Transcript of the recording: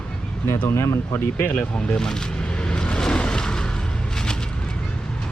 เนี่ยตรงเนี้ยมันพอดีเป๊ะเลยของเดิมมัน